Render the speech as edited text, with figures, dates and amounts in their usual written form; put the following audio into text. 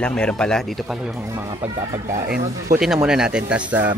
Lang, meron pala. Dito pala yung mga pagkain. Putin na muna natin, tas